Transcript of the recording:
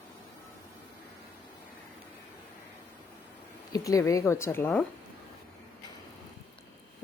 இட்லியை வேக வச்சிடலாம்.